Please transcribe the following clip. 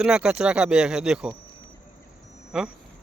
इतना कचरा का बैग है, देखो। हाँ।